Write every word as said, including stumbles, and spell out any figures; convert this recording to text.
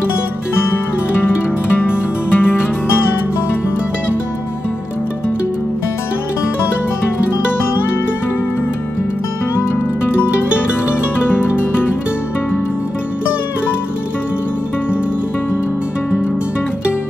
(no speech)